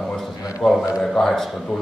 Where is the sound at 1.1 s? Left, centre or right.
Centre.